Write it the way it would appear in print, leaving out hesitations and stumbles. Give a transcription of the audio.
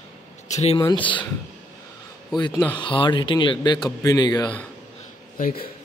3 months वो इतना hard hitting leg day कभी नहीं गया। लाइक।